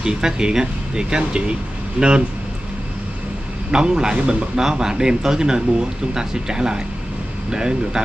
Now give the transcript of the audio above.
Chị phát hiện á, thì các anh chị nên đóng lại cái bình mực đó và đem tới cái nơi mua, chúng ta sẽ trả lại để người ta.